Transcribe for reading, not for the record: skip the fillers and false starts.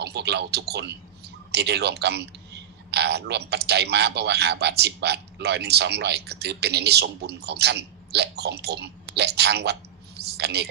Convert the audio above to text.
ของพวกเราทุกคน ที่ได้ร่วมกัน ร่วมปัจจัยมาบ่ว่า5 บาท 10 บาท 100 200ก็ถือเป็นอานิสงส์บุญของท่านและของผมและทางวัด กันนี้.